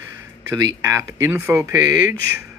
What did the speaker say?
To the app info page.